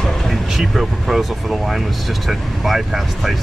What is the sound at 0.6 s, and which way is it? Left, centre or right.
Vehicle, centre.